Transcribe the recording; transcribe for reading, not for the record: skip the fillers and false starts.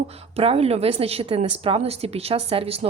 Правильно визначити несправності під час сервісного.